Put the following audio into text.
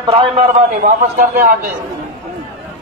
बराए मेहरबानी वापस कर दें आगे।